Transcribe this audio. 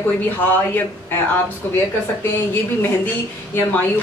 कोई भी हार या आप उसको वेयर कर सकते हैं। ये भी मेहंदी या मायू।